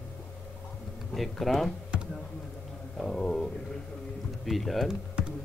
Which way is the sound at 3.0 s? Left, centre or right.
Centre.